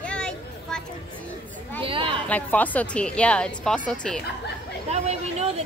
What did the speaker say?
Yeah, like fossil teeth. Right? Yeah. Like fossil teeth. Yeah, it's fossil teeth. That way we know that.